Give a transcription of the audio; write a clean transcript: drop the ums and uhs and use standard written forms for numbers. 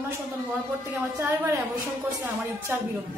আমার সন্তান হওয়ার পর থেকে আমার চারবার অ্যাবর্শন করছে আমার ইচ্ছার বিরুদ্ধে।